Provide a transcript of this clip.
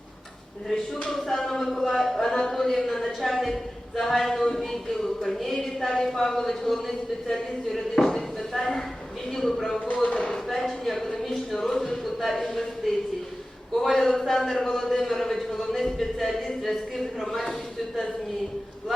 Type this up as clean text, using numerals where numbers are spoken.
Грищук Оксана Анатоліївна, начальник загального відділу, Корнєєв Віталій Павлович, головний спеціаліст юридичних питань відділу правового забезпечення, економічного розвитку та інвестицій. Коваль Олександр Володимирович, головний спеціаліст зв'язків з громадськістю та ЗМІ.